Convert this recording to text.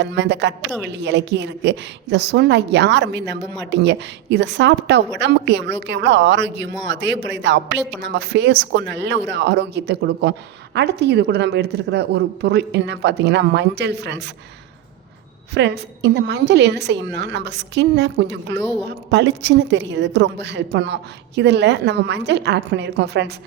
தன்மை இந்த கற்பூரவள்ளி இலைக்கு இருக்குது. இதை சொன்னால் யாருமே நம்ப மாட்டீங்க. இதை சாப்பிட்டா உடம்புக்கு எவ்வளோக்கு எவ்வளோ ஆரோக்கியமோ அதே போல் இதை அப்ளை பண்ண நம்ம ஃபேஸ்க்கும் நல்ல ஒரு ஆரோக்கியத்தை கொடுக்கும். அடுத்து இது கூட நம்ம எடுத்துருக்கிற ஒரு பொருள் என்ன பார்த்தீங்கன்னா மஞ்சள் ஃப்ரெண்ட்ஸ். இந்த மஞ்சள் என்ன செய்யும்னா நம்ம ஸ்கின்னை கொஞ்சம் க்ளோவாக பளிச்சுன்னு தெரியறதுக்கு ரொம்ப ஹெல்ப் பண்ணும். இதில் நம்ம மஞ்சள் ஆட் பண்ணியிருக்கோம் ஃப்ரெண்ட்ஸ்.